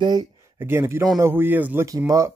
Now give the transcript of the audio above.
Date. Again, if you don't know who he is, look him up.